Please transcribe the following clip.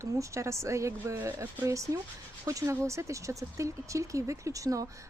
Тому ще раз якби проясню, хочу наголосити, що це тільки і виключно.